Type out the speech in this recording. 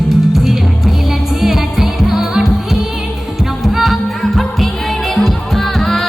เชื่อใจและเชื่อใจเถิดพี่น้องฮักคนดีในเอื้อฟ้า